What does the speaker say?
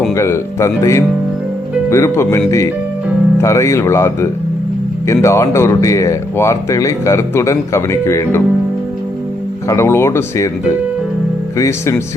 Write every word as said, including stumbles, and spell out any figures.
உங்கள் தந்தையின் விருப்பமின்றி தரையில் விழாது என்ற ஆண்டவருடைய வார்த்தைகளை கருத்துடன் கவனிக்க வேண்டும். கடவுளோடு சேர்ந்து கிறிஸ்துவின்.